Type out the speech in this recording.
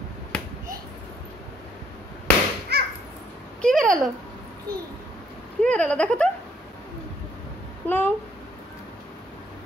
কি বেরালো? কি বেরালো দেখো তো। নাও।